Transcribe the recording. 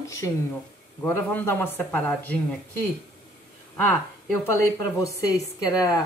Prontinho. Agora vamos dar uma separadinha aqui. Ah, eu falei pra vocês que era.